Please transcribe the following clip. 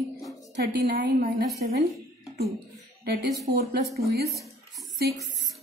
39 minus 7 2, that is 4 plus 2 is 6.